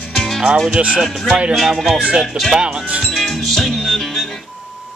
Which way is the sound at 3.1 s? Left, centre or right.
Centre.